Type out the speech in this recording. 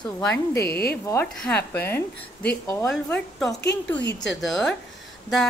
So one day what happened, they all were talking to each other that